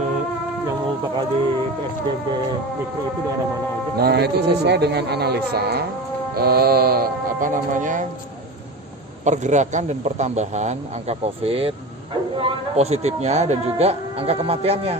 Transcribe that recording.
Yang mau bakal di PSBB mikro itu daerah mana aja? Nah, itu sesuai dengan analisa pergerakan dan pertambahan angka COVID positifnya dan juga angka kematiannya.